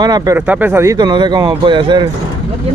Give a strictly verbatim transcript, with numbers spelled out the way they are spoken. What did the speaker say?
Pero está pesadito, no sé cómo puede hacer.